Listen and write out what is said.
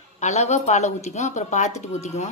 அளவாக பாலை ஊற்றிக்குவோம், அப்புறம் பார்த்துட்டு ஊற்றிக்குவோம்.